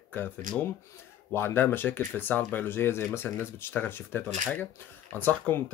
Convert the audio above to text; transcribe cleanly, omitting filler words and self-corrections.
في النوم وعندها مشاكل في الساعة البيولوجية، زي مثلا الناس بتشتغل شيفتات ولا حاجة. أنصحكم.